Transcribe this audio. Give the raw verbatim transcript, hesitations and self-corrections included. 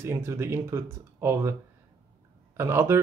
Into the input of another.